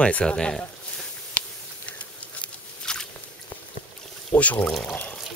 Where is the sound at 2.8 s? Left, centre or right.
Centre.